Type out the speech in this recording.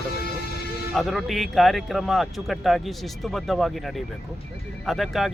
ಅದರೊಟ್ಟಿಗೆ ಈ ಕಾರ್ಯಕ್ರಮ ಅಚ್ಚುಕಟ್ಟಾಗಿ ಶಿಸ್ತುಬದ್ಧವಾಗಿ ನಡೆಯಬೇಕು. ಅದಕ್ಕಾಗಿ.